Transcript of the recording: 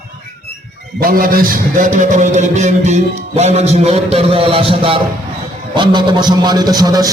বাংলাদেশ জাতীয়তাবাদী দল বিএনপি ময়মনসিংহ উত্তর জেলা শাখার অন্যতম সম্মানিত সদস্য।